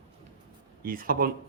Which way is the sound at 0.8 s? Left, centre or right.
Right.